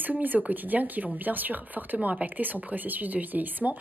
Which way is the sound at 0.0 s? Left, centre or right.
Right.